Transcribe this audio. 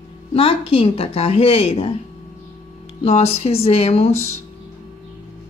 Na quinta carreira, nós fizemos